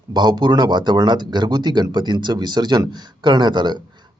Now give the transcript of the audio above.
भावपूर्ण वातावरणात घरगुती गणपतींचं विसर्जन करण्यात आलं.